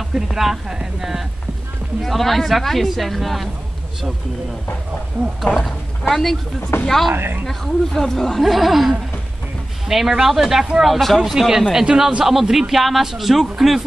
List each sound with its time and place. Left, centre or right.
0.1 s a man's voice: centre
2.0 s speech: centre
5.6 s speech: centre
6.7 s speech: left
7.4 s speech: centre
8.4 s a man's voice: centre
11.3 s a man's voice: centre